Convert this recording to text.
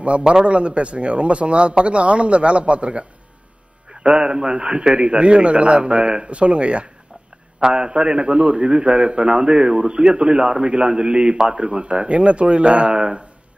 பரோடால இருந்து பேசுறீங்க. ரொம்ப சொந்த பக்கத்துல ஆனந்த்ல வேலை பார்த்துருக்கேன். ரொம்ப சரிங்க சார். சொல்லுங்க ஐயா. சார் எனக்கு வந்து ஒரு இது சார், இப்ப நான் வந்து ஒரு சுய தொழில் ஆரம்பிக்கலாம்னு சொல்லி பார்த்துருக்கோம் சார். என்ன தொழில்?